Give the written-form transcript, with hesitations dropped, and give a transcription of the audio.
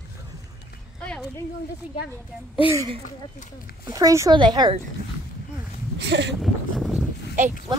Oh yeah, we've been going to see Gabby again. I'm pretty sure they heard. Hey, let